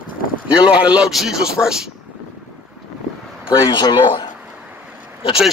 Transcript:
He'll learn how to love Jesus first. Praise the Lord. And